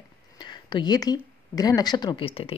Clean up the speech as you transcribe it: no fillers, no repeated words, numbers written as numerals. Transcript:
तो ये थी ग्रह नक्षत्रों की स्थिति।